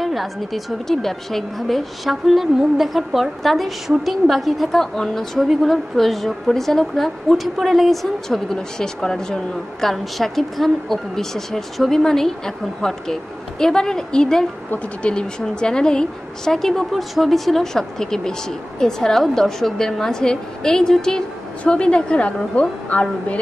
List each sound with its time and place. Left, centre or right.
0.0 s a woman's voice: centre; by 23.4 s left